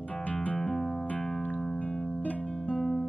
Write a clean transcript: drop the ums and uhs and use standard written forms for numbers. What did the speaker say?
(no speech)